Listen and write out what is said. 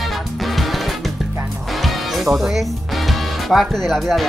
Artesanales mexicanas. Esto es parte de la vida de